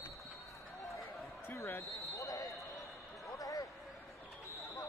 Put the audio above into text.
2 red.